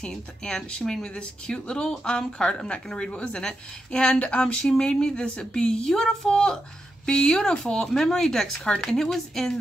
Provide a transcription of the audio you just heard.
And she made me this cute little card. I'm not going to read what was in it. And she made me this beautiful, beautiful Memorydex card, and it was in